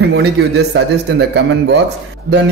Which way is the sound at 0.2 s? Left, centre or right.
Right.